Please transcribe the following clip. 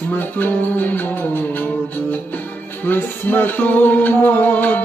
Kısmet olmadı, kısmet olmadı.